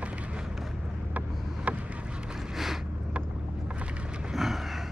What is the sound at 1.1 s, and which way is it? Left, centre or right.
Vehicle, right.